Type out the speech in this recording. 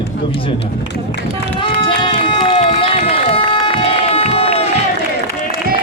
Do widzenia. Dziękujemy! Dziękujemy!